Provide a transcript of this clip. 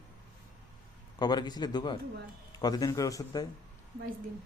কবার গেছিলে? দুবার। দুবার। কতদিন করে ওষুধ দেয়? 22 দিন।